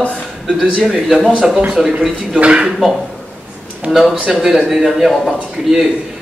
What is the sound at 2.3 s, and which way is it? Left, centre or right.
Speech, right.